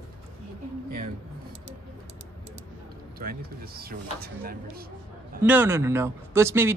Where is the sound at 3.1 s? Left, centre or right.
Right.